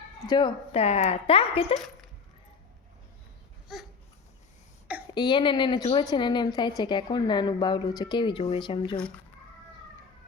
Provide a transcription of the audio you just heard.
જો તા તા કે એને ને એને જોવે છે ને એને એમ થાય છે કે આ કોણ નાનું બાવલું છે, કેવી જોવે છે આમ જો.